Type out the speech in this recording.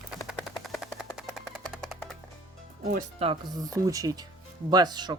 Ось так звучить без.